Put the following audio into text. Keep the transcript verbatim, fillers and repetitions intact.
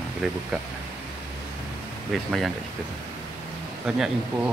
Boleh buka. Boleh semayang kat situ. Banyak info.